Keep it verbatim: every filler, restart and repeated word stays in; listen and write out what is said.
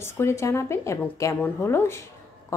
করে জানাবেন এবং কেমন হলো।